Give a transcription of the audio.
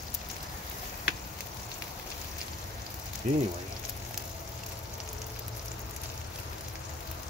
Anyway.